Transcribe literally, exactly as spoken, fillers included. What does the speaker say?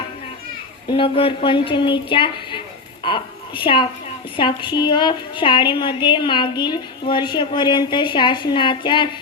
नगरपंचमीच्या आ- शा शासकीय शाळेमध्ये मागील वर्षापर्यंत शासनाच्या.